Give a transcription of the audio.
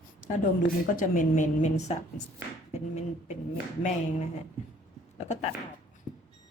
ถ้าดมดูมันก็จะเหม็นเหม็นเหม็นสับ เป็นเหม็นเป็นแมงนะฮะ แล้วก็ตัดออก